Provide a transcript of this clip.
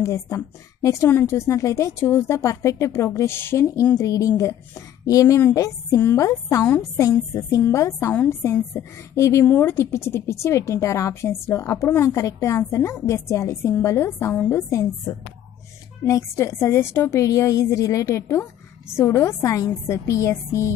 చేస్తాం. నెక్స్ట్ మనం చూసినట్లయితే choose the perfect progression in reading. ఏమేమంటే symbol, sound, sense. Symbol, sound, sense, ఇవి మూడు తిప్పిచ్చి తిప్పిచ్చి పెట్టింటారు ఆప్షన్స్లో. అప్పుడు మనం కరెక్ట్ ఆన్సర్ను గెస్ చేయాలి. Symbol, sound, sense. Next, Suggestopedia is related to pseudo science, PSE.